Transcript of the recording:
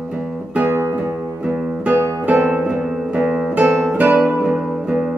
(no speech)